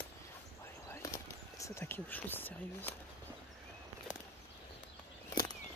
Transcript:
Ouais, s'attaquer aux choses sérieuses.